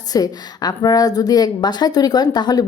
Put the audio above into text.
আপনারা যদি এক বাসায় তৈরি করেন তাহলে।